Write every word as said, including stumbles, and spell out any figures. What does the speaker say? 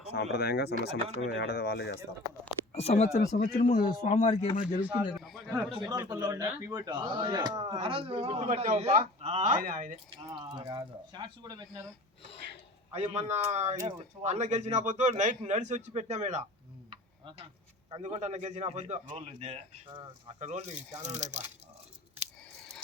సాంప్రదాయంగా సంవత్సరం సంవత్సరం ఏడాది వాళ్ళే చేస్తారు. సంవత్సరం సంవత్సరము స్వామివారికి ఏమైనా జరుగుతుంది? షార్ట్స్ కూడా పెట్టినారు. అయ్యి మొన్న అన్న గెలిచిన పొద్దు నైట్ నడిచి వచ్చి పెట్టినాం ఈడ. కందికుంట అన్న గెలిచిన పొద్దు. ఆ, అక్కడ రోడ్లు చాలా ఉన్నాయి పా.